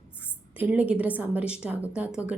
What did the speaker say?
ತೆಳ್ಳಗಿದ್ರೆ ಸಾಂಬಾರು ಇಷ್ಟ ಆಗುತ್ತಾ ಅಥವಾ?